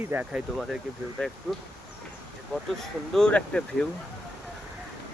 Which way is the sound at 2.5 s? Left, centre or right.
Centre.